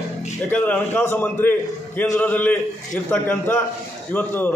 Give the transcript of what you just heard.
ಯಾಕಂದರೆ ಹಣಕಾಸು ಮಂತ್ರಿ ಕೇಂದ್ರದಲ್ಲಿ ಇರ್ತಕ್ಕಂಥ ಇವತ್ತು.